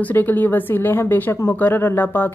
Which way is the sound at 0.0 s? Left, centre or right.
Left.